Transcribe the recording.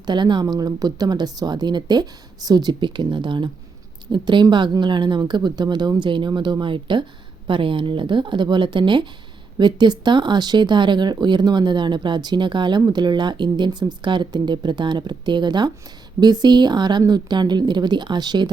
സ്ഥലനാമങ്ങളും ബുദ്ധമത സ്വാധീനത്തെ സൂചിപ്പിക്കുന്നതാണ്. ഇത്രയും ഭാഗങ്ങളാണ് നമുക്ക് ബുദ്ധമതവും ജൈനമതവുമായിട്ട് പറയാനുള്ളത്. അതുപോലെ തന്നെ വ്യത്യസ്ത ആശയധാരകൾ ഉയർന്നു വന്നതാണ് പ്രാചീനകാലം മുതലുള്ള ഇന്ത്യൻ സംസ്കാരത്തിന്റെ പ്രധാന പ്രത്യേകത. BCE 6-ാം നൂറ്റാണ്ടിൽ നിരവധി.